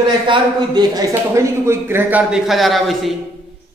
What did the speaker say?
गृह कार्य कोई देख, ऐसा तो है नहीं कि कोई गृह कार्य देखा जा रहा है वैसे।